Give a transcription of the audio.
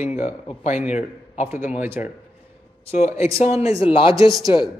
Pioneer after the merger. So Exxon is the largest.